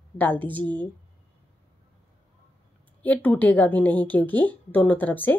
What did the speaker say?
डाल दीजिए। ये टूटेगा भी नहीं क्योंकि दोनों तरफ से।